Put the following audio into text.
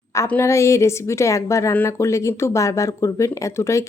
আপনারা এই রেসিপিটা একবার রান্না করলে কিন্তু বারবার করবেন, এতটাই।